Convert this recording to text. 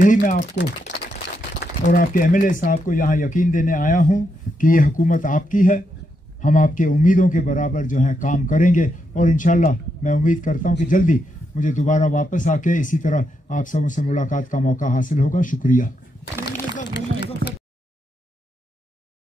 यही मैं आपको और आपके MLA साहब को यहाँ यकीन देने आया हूँ कि ये हुकूमत आपकी है, हम आपके उम्मीदों के बराबर जो है काम करेंगे और इंशाअल्लाह मैं उम्मीद करता हूँ कि जल्दी मुझे दोबारा वापस आके इसी तरह आप सबों से मुलाकात का मौका हासिल होगा। शुक्रिया।